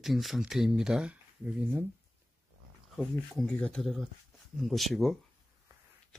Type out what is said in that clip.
상태입니다. 여기는 흡입 공기가 들어가는 곳이고.